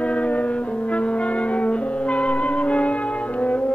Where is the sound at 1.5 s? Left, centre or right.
Left.